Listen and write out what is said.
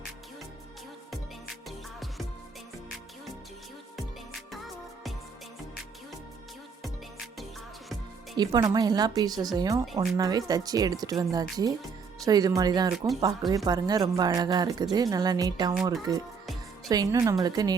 இப்போ நம்ம எல்லா பீசஸையும் ஒன்றாவே தச்சு எடுத்துகிட்டு வந்தாச்சு. ஸோ இது மாதிரி தான் இருக்கும். பார்க்கவே பாருங்கள், ரொம்ப அழகாக இருக்குது, நல்லா நீட்டாகவும் இருக்குது. ஸோ இன்னும் நம்மளுக்கு